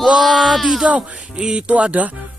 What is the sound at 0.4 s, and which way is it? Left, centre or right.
Speech, centre.